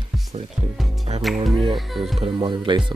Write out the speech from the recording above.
Pretty clean. I haven't worn them yet. I just put them on and replace them.